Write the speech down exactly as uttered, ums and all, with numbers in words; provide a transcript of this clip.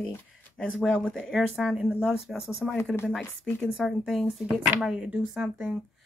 As well with the air sign and the love spell. So somebody could have been like speaking certain things to get somebody to do something.